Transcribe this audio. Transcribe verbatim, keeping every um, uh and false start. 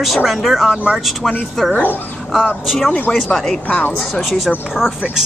Surrender on March twenty-third. Uh, she only weighs about eight pounds, so she's a perfect